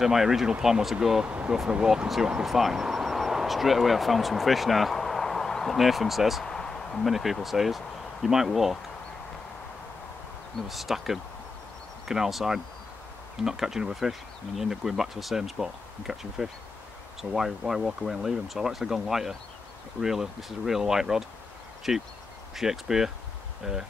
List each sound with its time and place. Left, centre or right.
0.0 s speech: centre
1.2 s speech: right; by 6.4 s centre
6.4 s a sound: centre
7.1 s speech: centre
10.7 s speech: centre